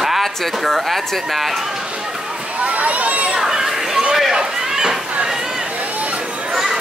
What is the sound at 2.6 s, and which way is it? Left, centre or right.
Speech, right.